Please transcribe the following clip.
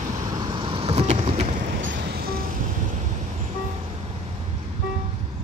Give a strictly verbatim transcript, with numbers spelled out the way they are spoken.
(no speech)